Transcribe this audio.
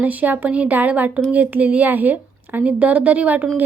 अशी आपण ही डाळ वाटून घेतलेली आहे आणि दरदरी वाटून.